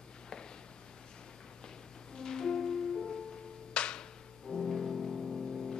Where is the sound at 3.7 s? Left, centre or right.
Left.